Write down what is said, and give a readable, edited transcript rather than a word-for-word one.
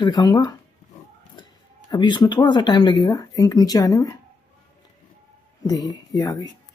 दिखाऊंगा। अभी इसमें थोड़ा सा टाइम लगेगा इंक नीचे आने में। देखिए ये आ गई।